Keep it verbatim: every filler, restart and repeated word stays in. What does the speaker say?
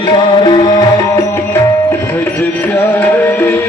सीताराम भज प्यारे।